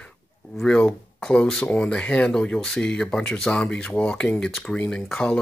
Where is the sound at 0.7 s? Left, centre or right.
Centre.